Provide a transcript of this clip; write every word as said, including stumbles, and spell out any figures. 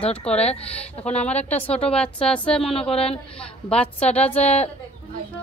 করে। এখন আমার একটা ছোট বাচ্চা আছে, মনে করেন বাচ্চাটা যে।